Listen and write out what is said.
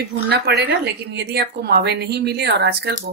भूनना पड़ेगा। लेकिन यदि आपको मावे नहीं मिले, और आजकल